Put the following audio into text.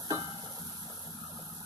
(no speech)